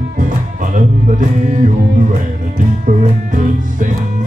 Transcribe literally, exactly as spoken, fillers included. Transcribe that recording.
Another day older and deeper in debt, sink.